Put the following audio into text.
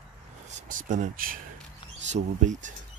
Some spinach, silverbeet.